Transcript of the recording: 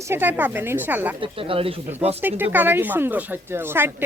সেটাই পাবেন ইনশাল্লাহ। প্রত্যেকটা কালারই সুন্দর। প্রত্যেকটা কালারই সুন্দর। 60 টাকা। 60।